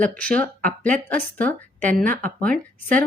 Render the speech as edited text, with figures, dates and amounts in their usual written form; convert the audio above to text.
लक्ष आपल्यात असतं त्यांना आपण सर्व.